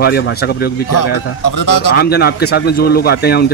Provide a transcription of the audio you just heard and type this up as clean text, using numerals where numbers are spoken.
या भाषा का प्रयोग भी किया गया था। आमजन आपके साथ में जो लोग आते हैं उनके।